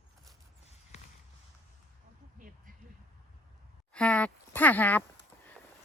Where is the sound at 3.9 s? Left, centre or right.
Centre.